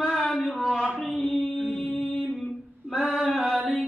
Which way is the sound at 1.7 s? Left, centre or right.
Left.